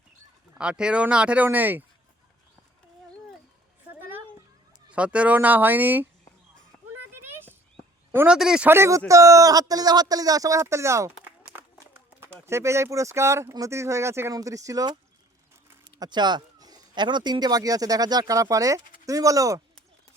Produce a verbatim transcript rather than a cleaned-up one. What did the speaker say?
আঠেরো না, আঠেরো নেই। সতেরো না, হয়নি। উনত্রিশ সঠিক উত্তর। হাততালি দাও, হাততালি দাও, সবাই হাততালি দাও। সে পেয়ে যায় পুরস্কার। উনত্রিশ হয়ে গেছে, এখানে উনত্রিশ ছিল। আচ্ছা, এখনো তিনটে বাকি আছে, দেখা যাক কারা পারে। তুমি বলো।